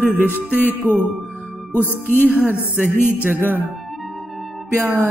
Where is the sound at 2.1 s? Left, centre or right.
Right.